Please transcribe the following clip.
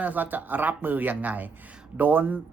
สล็อตจะรับมือยังไง โดน